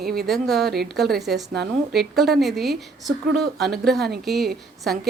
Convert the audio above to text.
ఈ విధంగా red colour వేసేస్తున్నాను. రెడ్ కలర్ అనేది శుక్రుడు అనుగ్రహానికి సంకేతం.